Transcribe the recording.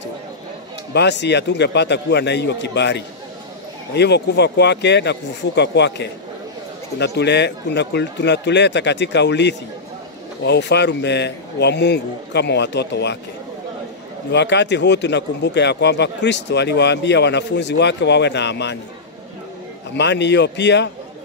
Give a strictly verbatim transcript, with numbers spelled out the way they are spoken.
Basi hatungepata kuwa na hiyo kibali. Kwa hivyo kufa kwake na kufufuka kwake kunatule, kuna, tunatuleta katika urithi wa ufalme wa Mungu kama watoto wake. Ni wakati huu tunakumbuka ya kwamba Kristo aliwaambia wanafunzi wake wawe na amani. Amani hiyo pia.